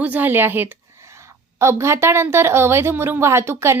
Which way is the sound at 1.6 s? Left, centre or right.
Right.